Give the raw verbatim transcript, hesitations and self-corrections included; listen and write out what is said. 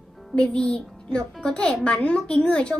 Bởi vì nó có thể bắn một cái người trong.